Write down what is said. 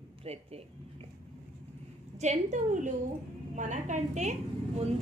ప్రత్యేక. జంతువులు మనకంటే ముందు.